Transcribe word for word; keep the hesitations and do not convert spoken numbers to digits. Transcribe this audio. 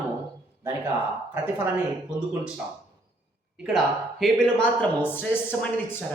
దానికి ఆ ప్రతిఫలాన్ని పొందుకుంటున్నాం. ఇక్కడ హేబెలు మాత్రము శ్రేష్టమైనది ఇచ్చాడు.